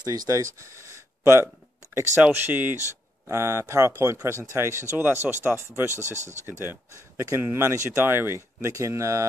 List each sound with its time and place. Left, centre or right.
0.0 s speech: right
2.2 s speech: right
3.3 s speech: right
4.9 s speech: right
8.6 s speech: right